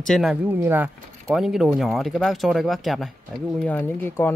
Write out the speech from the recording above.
Trên này ví dụ như là có những cái đồ nhỏ thì các bác cho đây các bác kẹp này. Đấy, ví dụ như là những cái con.